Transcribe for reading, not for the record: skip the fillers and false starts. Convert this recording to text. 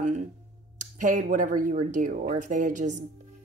paid whatever you were due, or if they had just